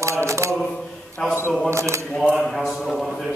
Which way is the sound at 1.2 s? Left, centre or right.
Centre.